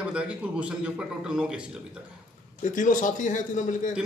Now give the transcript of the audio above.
बताया कि कुलभूषण के ऊपर टोटल 9 केसेज अभी तक है। ये तीनों साथी हैं, तीनों मिलकर।